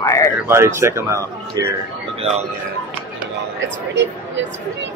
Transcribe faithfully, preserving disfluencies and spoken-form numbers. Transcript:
Everybody check them out here. Look at all that. Look at all that. It's pretty. It's pretty.